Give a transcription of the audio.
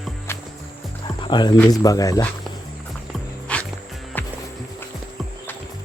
अळंबीच बघायला.